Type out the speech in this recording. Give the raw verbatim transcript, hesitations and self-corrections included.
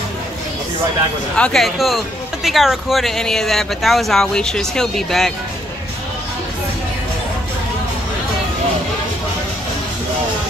I'll be right back with it. Okay, cool. I don't think I recorded any of that, but that was our waitress. He'll be back.